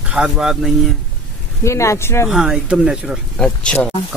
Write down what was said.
खाद वाद नहीं है, ये नेचुरल। हाँ, एकदम नेचुरल। अच्छा।